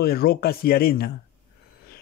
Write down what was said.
De rocas y arena.